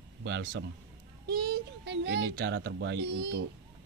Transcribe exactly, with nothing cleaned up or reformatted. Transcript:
Balsem. Ini cara terbaik untuk.